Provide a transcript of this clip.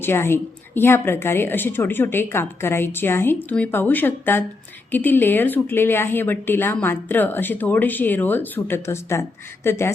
आहे. ह्या प्रकारे असे छोटे छोटे काप करायचे आहे. तुम्ही पाहू शकतात किती लेयर सुटलेले आहे बट्टीला, मात्र असे थोडेसे रोल सुटत असतात. तर त्या.